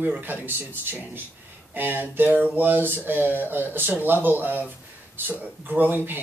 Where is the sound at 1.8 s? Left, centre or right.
Right.